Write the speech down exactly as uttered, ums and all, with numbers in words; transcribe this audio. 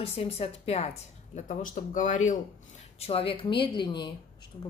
семьдесят пять, для того, чтобы говорил человек медленнее, чтобы